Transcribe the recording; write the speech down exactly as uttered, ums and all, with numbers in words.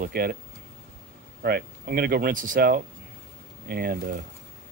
Look at it. All right, I'm gonna go rinse this out and uh,